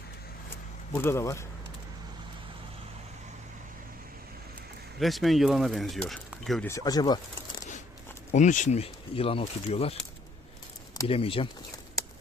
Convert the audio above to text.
Burada da var. Resmen yılana benziyor gövdesi. Acaba onun için mi yılan otu diyorlar? Bilemeyeceğim.